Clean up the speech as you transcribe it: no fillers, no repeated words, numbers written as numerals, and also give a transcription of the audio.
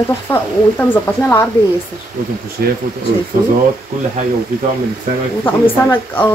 تحفة، وانت مظبط لنا العرض يا ياسر. وطقم خشاف وفازات كل حاجة، وفي طعم السمك وطقم سمك.